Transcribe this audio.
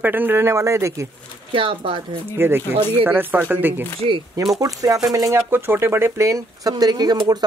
Pattern रहने वाला है। देखिए क्या बात है, ये देखिए सारा स्पार्कल देखिए जी। ये मुकुट यहाँ पे मिलेंगे आपको, छोटे बड़े प्लेन सब तरीके के मुकुट।